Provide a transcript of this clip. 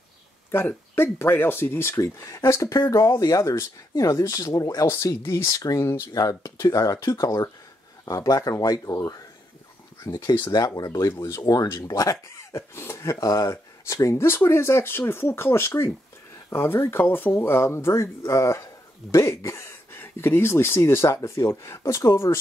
Got a big bright LCD screen. As compared to all the others, you know, there's just little LCD screens, two color, black and white, or in the case of that one, I believe it was orange and black screen. This one is actually a full color screen. Very colorful, very big. You can easily see this out in the field. Let's go over